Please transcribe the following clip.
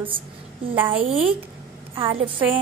Like elephant.